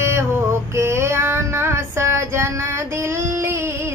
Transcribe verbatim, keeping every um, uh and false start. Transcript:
होके आना सजन दिल्ली।